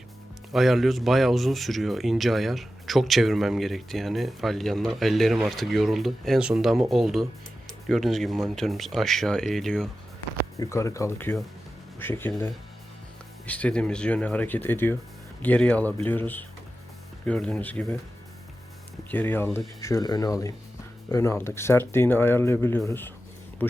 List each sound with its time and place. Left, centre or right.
0.5 s speech: centre
10.6 s speech: centre
13.5 s speech: centre
19.1 s speech: centre